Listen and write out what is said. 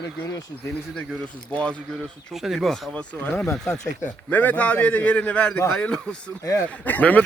Görüyorsunuz, denizi de görüyorsunuz, boğazı görüyorsunuz. Çok temiz Şimdi bak. havası var. Canım ben sen çekte. Mehmet abiye de yerini verdik. Bak. Hayırlı olsun. Eğer Mehmet.